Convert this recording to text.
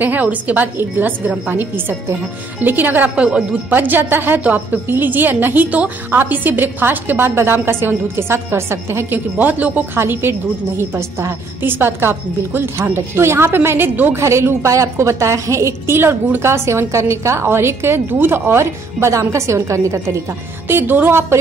हैं और उसके बाद एक गिलास गर्म पानी पी सकते हैं। लेकिन अगर आपका दूध पच जाता है तो आप पी लीजिए, नहीं तो आप इसे ब्रेकफास्ट के बाद बादाम का सेवन दूध के साथ कर सकते हैं, क्योंकि बहुत लोगों को खाली पेट दूध नहीं पचता है। तो इस बात का आप बिल्कुल ध्यान रखिए। तो यहाँ पे मैंने दो घरेलू उपाय आपको बताए हैं, एक तिल और गुड़ का सेवन करने का और एक दूध और बादाम का सेवन करने का तरीका। तो ये दोनों आप